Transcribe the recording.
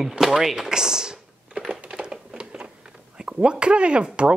Breaks. Like, what could I have broken?